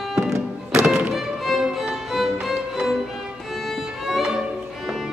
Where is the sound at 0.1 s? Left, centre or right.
Centre.